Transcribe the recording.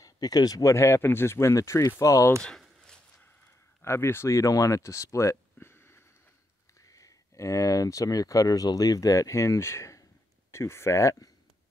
Because what happens is when the tree falls, obviously you don't want it to split. And some of your cutters will leave that hinge too fat.